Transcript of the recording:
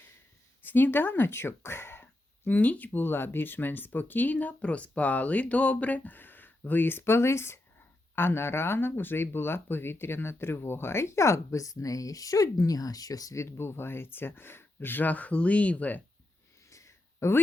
Сніданочок. Ніч була більш-менш спокійна, проспали добре, виспались, а на ранок вже й була повітряна тривога. А як без неї? Щодня щось відбувається жахливе.